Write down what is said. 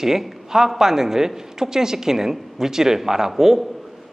화학 반응을 촉진시키는 물질을 말하고.